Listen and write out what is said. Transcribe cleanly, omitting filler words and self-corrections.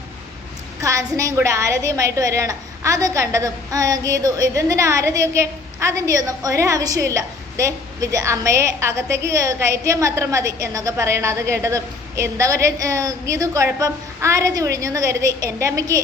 കാഞ്ചനയും കൂടെ ആരതിയുമായിട്ട് വരികയാണ്. അത് കണ്ടതും ഗീതു, ഇതെന്തിനാ ആരതിയൊക്കെ? അതിന്റെയൊന്നും ഒരാവശ്യമില്ല, ദേ അമ്മയെ അകത്തേക്ക് കയറ്റിയാൽ മാത്രം മതി എന്നൊക്കെ പറയണം. അത് കേട്ടതും എന്താ ഒരു ഗീതു കുഴപ്പം? ആരതി ഒഴിഞ്ഞു എന്ന് കരുതി എന്റെ അമ്മയ്ക്ക്